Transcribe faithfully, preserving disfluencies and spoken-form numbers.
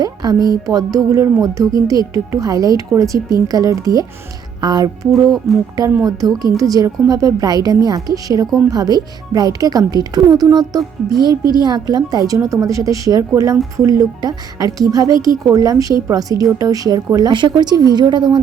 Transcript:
আমি পদ্মগুলোর মধ্যেও কিন্তু একটু একটু হাইলাইট করেছি পিঙ্ক কালার দিয়ে, আর পুরো মুখটার মধ্যেও কিন্তু যেরকমভাবে ব্রাইড আমি আঁকি সেরকমভাবেই ব্রাইডকে কমপ্লিট করি। নতুনত্ব বিয়ের পিড়ি আঁকলাম, তাই জন্য তোমাদের সাথে শেয়ার করলাম ফুল লুকটা, আর কিভাবে কি করলাম সেই প্রসিডিওরটাও শেয়ার করলাম। আশা করছি ভিডিওটা তোমাদের।